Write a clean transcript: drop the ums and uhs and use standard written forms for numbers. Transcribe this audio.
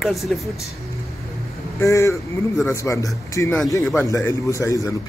Qalisile futhi. Mnumzana Sibanda, thina njengebandla elibusa iZANU.